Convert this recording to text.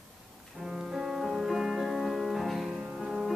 (no speech)